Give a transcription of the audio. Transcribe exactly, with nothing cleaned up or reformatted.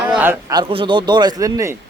আর আর কোন দৌড় দৌড়াইছিলেন নি?